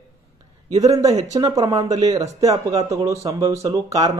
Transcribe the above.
ಇದರಿಂದ ಹೆಚ್ಚಿನ ಪ್ರಮಾಣದಲ್ಲಿ ರಸ್ತೆ ಅಪಘಾತಗಳು ಸಂಭವಿಸಲು ಕಾರಣ.